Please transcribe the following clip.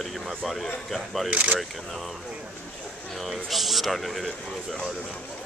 To give my body a break, and starting to hit it a little bit harder now.